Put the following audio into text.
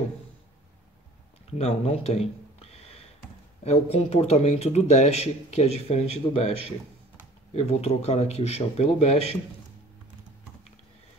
Não, não tem. É o comportamento do Dash que é diferente do Bash. Eu vou trocar aqui o shell pelo Bash.